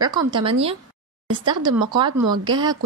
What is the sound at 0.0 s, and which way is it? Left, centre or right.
A woman's voice, centre.